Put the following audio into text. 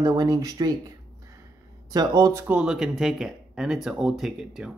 The winning streak. It's an old school looking ticket, and it's an old ticket too.